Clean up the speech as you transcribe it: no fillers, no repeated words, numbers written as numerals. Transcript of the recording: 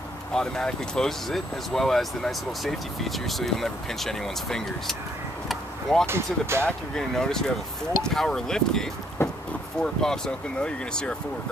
Automatically closes it, as well as the nice little safety feature so you'll never pinch anyone's fingers. Walking to the back, you're going to notice we have a full power lift gate. Before it pops open though, you're going to see our full